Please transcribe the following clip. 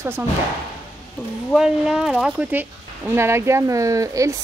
64. Voilà, alors à côté, on a la gamme.